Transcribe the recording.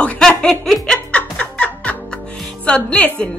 Okay? So listen,